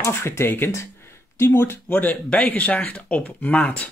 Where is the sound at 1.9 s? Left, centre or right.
Left.